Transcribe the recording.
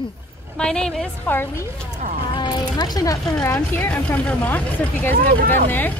My name is Harley. I'm actually not from around here. I'm from Vermont, so if you guys have ever been there.